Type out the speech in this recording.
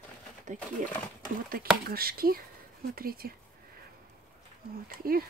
Вот такие горшки, смотрите. Вот. И